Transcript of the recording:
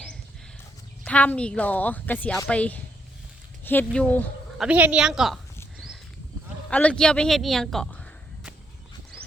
ทำอีกเหรอ ก็สิเอาไปเฮ็ดอยู่ เอาไปเฮ็ดอีหยังเกาะ เอารถเกี่ยวไปเฮ็ดอีหยังเกาะ